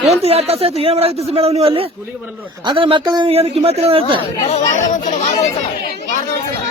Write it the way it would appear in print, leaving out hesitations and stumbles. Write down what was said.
ಕುಂತು 2 ತಾಸು ಆಯ್ತು, ಏನ್ ಮಾಡಾಕತ್ತೀರಿ ಮೇಡಮ್ ನೀವು ಅಲ್ಲಿ? ಅಂದ್ರೆ ಮಕ್ಕಳು ಏನು ಕಿಮ್ಮತ್ತಿಲ್ಲ ಇರುತ್ತೆ.